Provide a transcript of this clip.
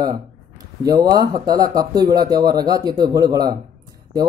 जेव्हा हाताला कापतो विळा तेव्हा रगात येतं भळभळा. तेव्हा.